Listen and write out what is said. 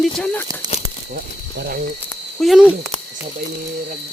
Hindi tiyanak. Parang Uy, ano? Sabay ni Rag.